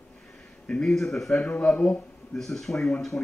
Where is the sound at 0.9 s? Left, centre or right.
Centre.